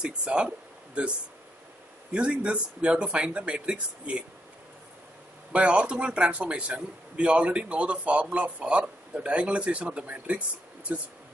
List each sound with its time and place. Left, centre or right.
0.0 s speech: centre
2.1 s a man's voice: centre
5.5 s a man's voice: centre